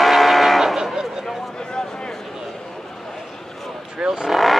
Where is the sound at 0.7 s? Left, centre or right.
Centre.